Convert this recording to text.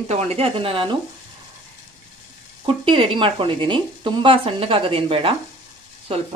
ತೊಗೊಂಡಿದ್ದೆ, ಅದನ್ನು ನಾನು ಕುಟ್ಟಿ ರೆಡಿ ಮಾಡ್ಕೊಂಡಿದ್ದೀನಿ. ತುಂಬ ಸಣ್ಣಗಾಗೋದೇನು ಬೇಡ, ಸ್ವಲ್ಪ.